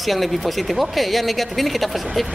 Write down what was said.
Yang lebih positif, oke, yang negatif ini kita positif.